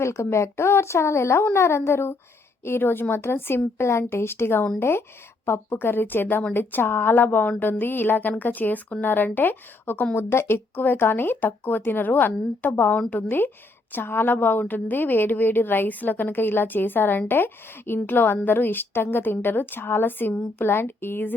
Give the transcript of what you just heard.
Welcome back to our channel. ఎలా ఉన్నారు అందరూ? ఈరోజు మాత్రం సింపుల్ అండ్ టేస్టీగా ఉండే పప్పు కర్రీ చేద్దామండి. చాలా బాగుంటుంది. ఇలా కనుక చేసుకున్నారంటే ఒక ముద్ద ఎక్కువే కానీ తక్కువ తినరు, అంత బాగుంటుంది. చాలా బాగుంటుంది. వేడి వేడి రైస్లో కనుక ఇలా చేశారంటే ఇంట్లో అందరూ ఇష్టంగా తింటారు. చాలా simple and easy.